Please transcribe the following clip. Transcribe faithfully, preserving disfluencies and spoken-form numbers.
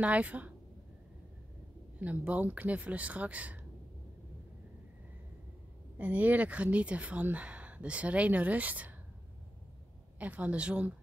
Snuiven. En een boom knuffelen straks. En heerlijk genieten van de serene rust. En van de zon.